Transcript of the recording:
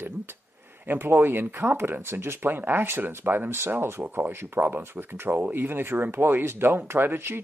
Didn't. Employee incompetence and just plain accidents by themselves will cause you problems with control, even if your employees don't try to cheat.